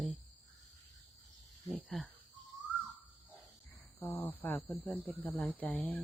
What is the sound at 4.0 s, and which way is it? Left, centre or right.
Speech, left.